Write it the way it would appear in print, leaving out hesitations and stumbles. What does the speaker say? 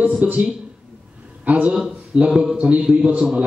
त्यसपछि आज लगभग झनै 2 वर्ष हुन।